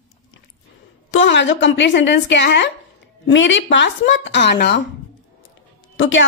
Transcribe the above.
तो हमारा जो कंप्लीट सेंटेंस क्या है, मेरे पास मत आना। तो क्या